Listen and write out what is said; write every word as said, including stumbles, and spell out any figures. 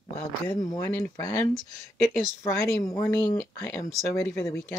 Well, good morning, friends. It is Friday morning. I am so ready for the weekend.